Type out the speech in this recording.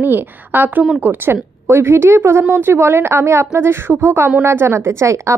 নিয়ে আক্রমণ করছেন। ওই ভিডিওয় প্রধানমন্ত্রী বলেন, আমি আপনাদের শুভ কামনা জানাতে চাই।